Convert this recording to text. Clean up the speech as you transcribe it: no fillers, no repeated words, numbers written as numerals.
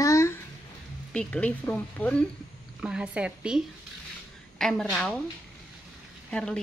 Big Leaf rumpun Mahaseti, Emerald,